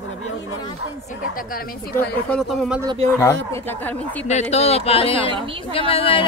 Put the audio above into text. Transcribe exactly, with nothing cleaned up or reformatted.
Es que esta Carmen sí parece. Es cuando estamos mal de la vía urinaria. Esta Carmen sí parece de todo parece. Que me duele.